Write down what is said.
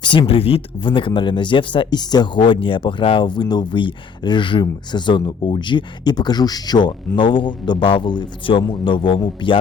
Всім привіт! Ви на каналі Назєвса, і сьогодні я пограю в новий режим сезону OG і покажу, що нового додали в цьому новому.